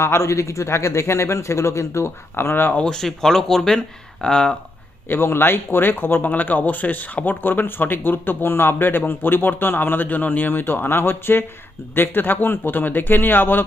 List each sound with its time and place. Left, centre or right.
0.0 s speech: left
2.7 s speech: centre
5.0 s speech: left